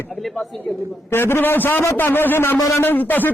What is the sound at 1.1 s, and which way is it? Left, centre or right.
A man's voice, left.